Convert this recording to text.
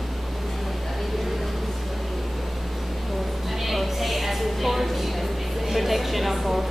I mean, I can say as Protection of our.